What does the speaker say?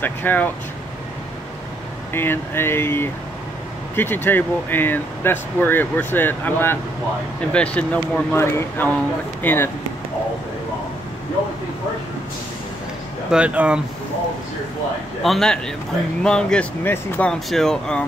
A couch and a kitchen table, and that's where it we're set. I'm not investing no more money in it. But on that humongous messy bombshell,